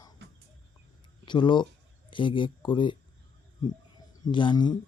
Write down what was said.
চলো এক এক করে জানি।